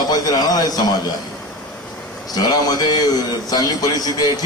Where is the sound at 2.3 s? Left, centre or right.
Left.